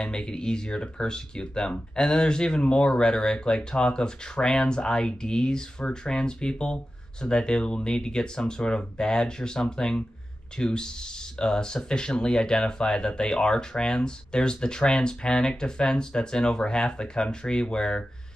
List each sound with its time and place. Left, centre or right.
0.0 s speech: left